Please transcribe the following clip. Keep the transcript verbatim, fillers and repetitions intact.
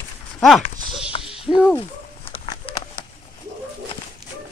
Ah, shoo.